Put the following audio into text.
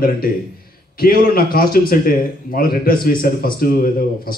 అంటే కేవలం నా కాస్ట్యూమ్స్ అంటే మామూలు రెడ్ డ్రెస్ వేశారు ఫస్ట్, ఏదో ఫస్ట్.